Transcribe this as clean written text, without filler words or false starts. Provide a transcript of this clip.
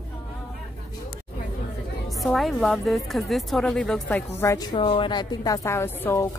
So I love this because this totally looks like retro, and I think that style is so